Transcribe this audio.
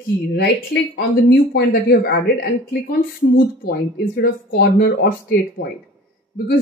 Key, right click on the new point that you have added and click on smooth point instead of corner or straight point, because